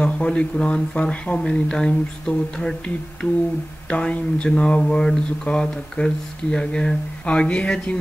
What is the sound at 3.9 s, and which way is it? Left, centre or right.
Speech, centre.